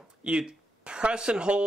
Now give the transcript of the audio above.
You press and hold.